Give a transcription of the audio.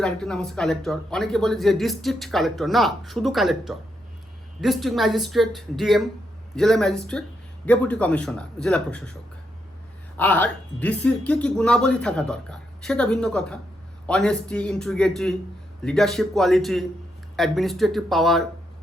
আরেকটি নাম হচ্ছে কালেক্টর। অনেকে বলে যে ডিস্ট্রিক্ট কালেক্টর, না, শুধু collector. District magistrate DM, জেলা magistrate, deputy commissioner, জেলা প্রশাসক। আর ডিসির কী কী গুণাবলী থাকা দরকার সেটা ভিন্ন কথা। Honesty, integrity, leadership quality, administrative power।